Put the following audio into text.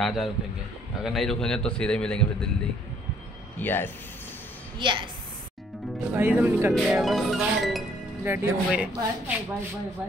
जहाँ जहाँ रुकेंगे, अगर नहीं रुकेंगे तो सीधे मिलेंगे फिर दिल्ली। Yes yes. तो गाइस हम निकल रहे हैं, बस रेडी हो गए।